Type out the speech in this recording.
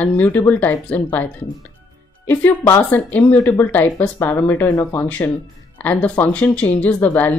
And mutable types in Python. If you pass an immutable type as parameter in a function and the function changes the value